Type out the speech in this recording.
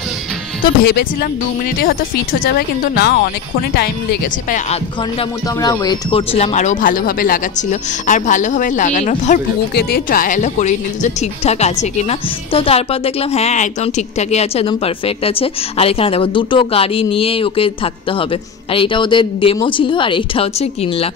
তো ভেবেছিলাম 2 মিনিটে হয়তো ফিট হয়ে যাবে, কিন্তু না, অনেকক্ষণই টাইম লেগেছে, প্রায় আধ ঘন্টা মতো আমরা ওয়েট করছিলাম। আর ও ভালোভাবে লাগাচ্ছিল, আর ভালোভাবে লাগানোর পর পুকুকে দিয়ে ট্রায়ালও করিয়ে নিল যে ঠিকঠাক আছে কিনা। তো তারপর দেখলাম হ্যাঁ একদম ঠিকঠাকই আছে, একদম পারফেক্ট আছে। আর এখানে দেখো দুটো গাড়ি নিয়েই ওকে থাকতে হবে। আর এটা ওদের ডেমো ছিল, আর এটা হচ্ছে কিনলাম।